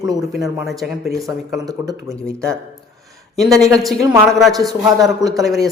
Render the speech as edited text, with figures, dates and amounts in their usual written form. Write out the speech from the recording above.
குழு உறுப்பினருமான ஜெகன் பெரியசாமி கலந்து கொண்டு துவங்கி வைத்தார். இந்த நிகழ்ச்சியில் மாநகராட்சி சுகாதார குழு தலைவர் எஸ்.